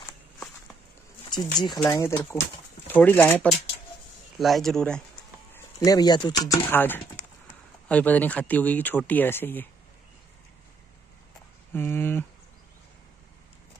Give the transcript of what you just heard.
चिज्जी खिलाएंगे तेरे को, थोड़ी लाए पर लाए जरूर है। ले भैया तू चिज्जी खा। अभी पता नहीं खाती होगी कि छोटी है वैसे ये।